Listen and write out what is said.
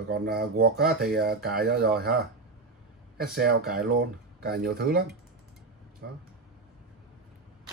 Còn Word á, thì cài ra rồi ha, Excel cài luôn, cài nhiều thứ lắm. Đó.